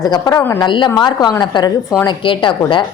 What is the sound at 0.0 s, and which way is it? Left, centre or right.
A woman's voice, centre.